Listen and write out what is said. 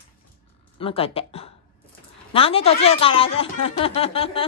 もう一回やって。なんで途中から。